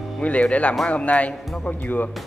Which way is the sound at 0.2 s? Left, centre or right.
Left.